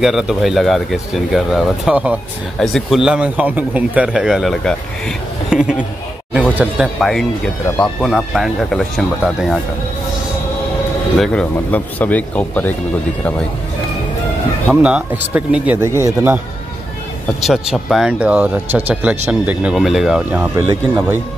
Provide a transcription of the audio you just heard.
कर रहा तो भाई लगा के एक्सचेंज कर रहा है, बताओ ऐसे खुला में गांव में घूमता रहेगा लड़का। मेरे को चलते हैं पैंट की तरफ, आपको ना पैंट का कलेक्शन बताते हैं यहाँ का। देख रहे हो, मतलब सब एक का ऊपर एक मेरे को दिख रहा भाई। हम ना एक्सपेक्ट नहीं किए थे कि इतना अच्छा अच्छा पैंट और अच्छा अच्छा कलेक्शन देखने को मिलेगा यहाँ पे, लेकिन ना भाई।